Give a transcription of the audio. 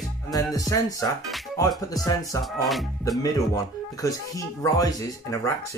And then the sensor, I put the sensor on the middle one because heat rises in a rack.